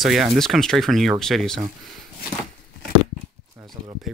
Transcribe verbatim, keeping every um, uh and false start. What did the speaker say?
So yeah, and this comes straight from New York City, so that's a little paper.